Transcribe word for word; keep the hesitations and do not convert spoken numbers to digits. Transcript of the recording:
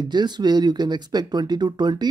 Just where you can expect twenty to twenty.